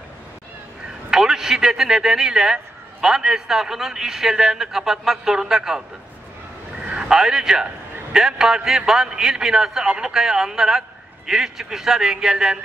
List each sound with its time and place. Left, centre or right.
1.1 s a man's voice: centre